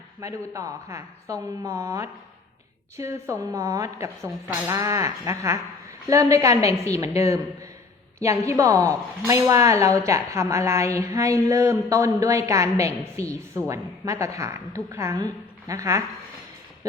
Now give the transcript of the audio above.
มาดูต่อค่ะ ทรงมอส ชื่อทรงมอสกับทรงฟาร่านะคะ เริ่มด้วยการแบ่งสีเหมือนเดิม อย่างที่บอกไม่ว่าเราจะทำอะไรให้เริ่มต้นด้วยการแบ่งสี่ส่วนมาตรฐานทุกครั้งนะคะ